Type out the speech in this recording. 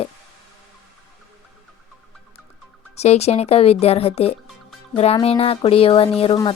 ಶೈಕ್ಷಣಿಕ ವಿದ್ಯಾರ್ಹತೆ: ಗ್ರಾಮೀಣ ಕುಡಿಯುವ ನೀರು.